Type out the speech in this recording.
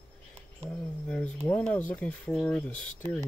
There's one I was looking for, the steering.